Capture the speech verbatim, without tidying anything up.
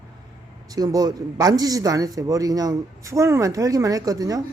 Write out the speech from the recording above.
지금 뭐 만지지도 않았어요. 머리 그냥 수건으로만 털기만 했거든요.